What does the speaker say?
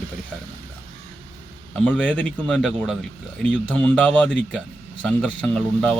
പരിഹാരമല്ല. നമ്മൾ വേദനിക്കുന്നതിന്റെ കൂടെ നിൽക്കുക. ഇനി യുദ്ധമുണ്ടാവാതിരിക്കാൻ, സംഘർഷങ്ങൾ.